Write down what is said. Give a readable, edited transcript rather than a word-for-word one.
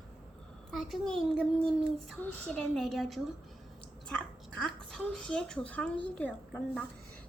나중에 임금님이 성씨를 내려줘 각 성씨의 조상이 되었단다.